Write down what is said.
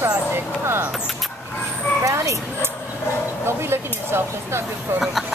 Project, huh? Brownie, don't be licking yourself. That's not good photo.